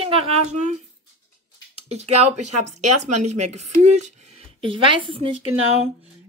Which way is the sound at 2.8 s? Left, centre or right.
Right.